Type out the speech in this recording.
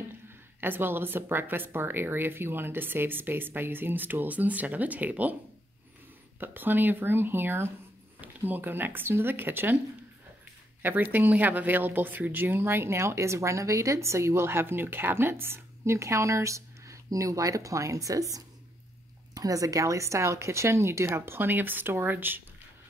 As well as a breakfast bar area if you wanted to save space by using stools instead of a table. But plenty of room here. And we'll go next into the kitchen. Everything we have available through June right now is renovated, so you will have new cabinets, new counters, new white appliances. It is a galley style kitchen. You do have plenty of storage.